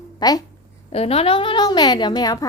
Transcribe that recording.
ไป เออ นอนลง นอนลงแม่ เดี๋ยวแม่เอาผ้า